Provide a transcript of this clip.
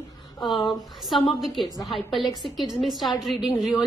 Some of the kids, the hyperlexic kids, may start reading real